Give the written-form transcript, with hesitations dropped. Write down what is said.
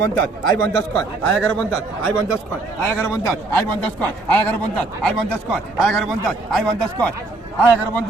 50, I 50 কয়, I 11 50, I 50 কয়, I 11 50, I 50 কয়, আই 11 50, I 50 কয়, আই 11 50, I 50 কয়, আই 11 50।